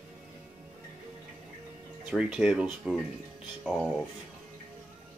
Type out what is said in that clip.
3 tablespoons of